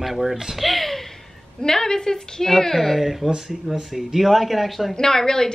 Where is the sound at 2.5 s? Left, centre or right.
Centre.